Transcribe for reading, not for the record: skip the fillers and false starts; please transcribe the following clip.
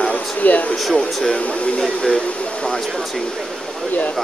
Out. Yeah. But short term, we need the price putting back.